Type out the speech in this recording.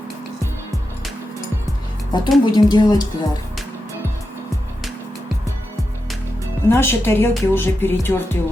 Потом будем делать кляр. В нашей тарелке уже перетертый.